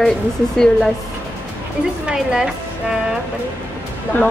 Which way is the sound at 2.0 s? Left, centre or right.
Centre.